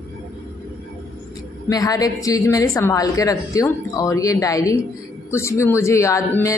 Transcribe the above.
मैं हर एक चीज़ मेरी संभाल के रखती हूँ और ये डायरी कुछ भी मुझे याद,